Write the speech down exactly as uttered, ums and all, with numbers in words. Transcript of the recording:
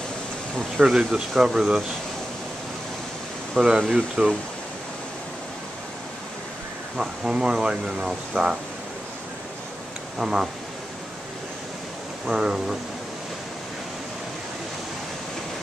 I'm sure they discover this. Put it on YouTube. One more line and I'll stop. Come on. Whatever.